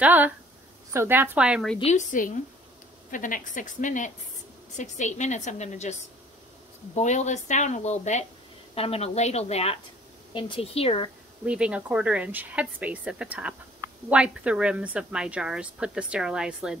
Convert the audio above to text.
Duh. So that's why I'm reducing for the next 6 minutes, 6 to 8 minutes. I'm going to just boil this down a little bit. Then I'm going to ladle that into here, leaving a 1/4 inch headspace at the top. Wipe the rims of my jars, put the sterilized lid.